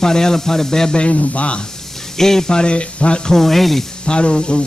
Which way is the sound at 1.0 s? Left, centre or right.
Left.